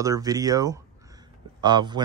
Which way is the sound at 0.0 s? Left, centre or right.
Centre.